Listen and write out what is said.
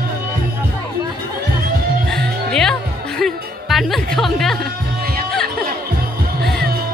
ດຽວ ປັນມືກ້ອງເດີ.